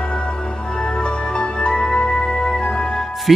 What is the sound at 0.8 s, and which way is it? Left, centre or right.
Music, left.